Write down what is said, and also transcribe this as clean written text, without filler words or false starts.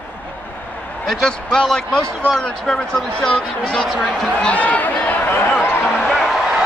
It just, well, like most of our experiments on the show, the results are inconclusive. I know, it's coming back.